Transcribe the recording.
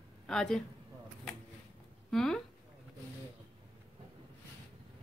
आ जाए।